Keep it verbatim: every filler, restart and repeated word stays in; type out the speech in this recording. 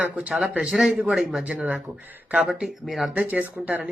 నాకు చాలా ప్రెషర్ అయింది కూడా ఈ మధ్యన నాకు. కాబట్టి మీరు అర్థం చేసుకుంటారని.